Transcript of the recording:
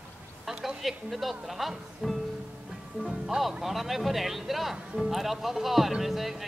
Han skal ekte dattera hans. Avtala med foreldra er at han har med seg.